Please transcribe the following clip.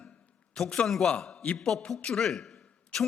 독선과 입법 폭주를.